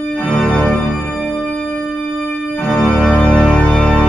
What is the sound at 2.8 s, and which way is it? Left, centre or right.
Organ, left.